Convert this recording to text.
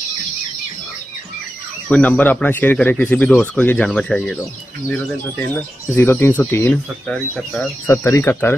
कोई नंबर अपना शेयर करे किसी भी दोस्त को ये जानवर चाहिए तो। 0303। 0303। 7071। 7071।